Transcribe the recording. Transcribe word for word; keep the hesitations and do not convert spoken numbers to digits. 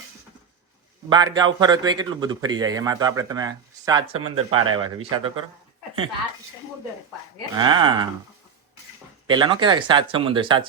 બાર ગાવ ફરો તો એ કેટલું બધું ફરી જાય. એમાં તો આપણે તમે સાત સમંદર પાર આવ્યા છે, વિચાર તો કરો. સાત સમુદ્ર પાર હે? હા, પેલા નો કહેતા કે સાત સમુદ્ર, સાત.